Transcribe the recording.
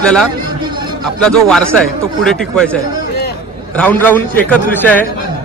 आपल्याला आपला जो वारसा आहे तो पुढे टिकवायचा आहे. राहून राहून एकच विषय आहे.